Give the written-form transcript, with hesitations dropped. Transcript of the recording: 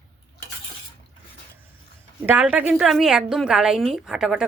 ডালটা কিন্তু আমি একদম গালাইনি, ফাটা ফাটা।